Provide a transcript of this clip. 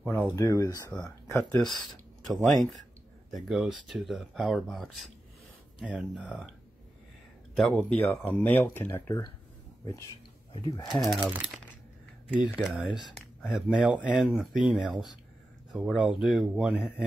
What I'll do is cut this to length that goes to the PowerBox, and that will be a male connector, which I do have these guys. I have male and females. So what I'll do, one